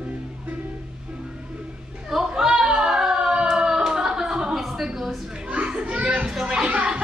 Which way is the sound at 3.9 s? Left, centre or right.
Centre.